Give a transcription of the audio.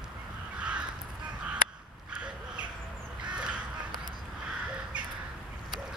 (no speech)